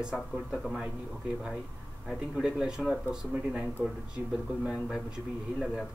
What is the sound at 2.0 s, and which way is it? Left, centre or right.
Speech, centre.